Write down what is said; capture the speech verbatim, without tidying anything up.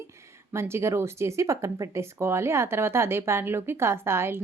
మంచిగా రోస్ట్ చేసి పక్కన పెట్టేసుకోవాలి. ఆ తర్వాత అదే ప్యాన్లోకి కాస్త ఆయిల్.